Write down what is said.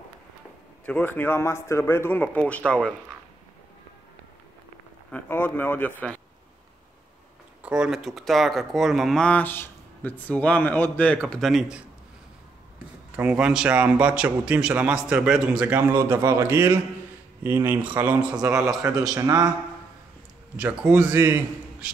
תראו איך נראה master bedroom בפורש טאוור. מאוד מאוד יפה. הכל מתוקתק, הכל ממש בצורה מאוד קפדנית. כמובן שהאמבט שירותים של ה master bedroom זה גם לא דבר רגיל. הנה עם חלון חזרה לחדר שינה, ג'קוזי.